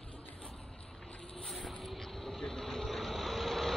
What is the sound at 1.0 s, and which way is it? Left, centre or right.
Boat, centre.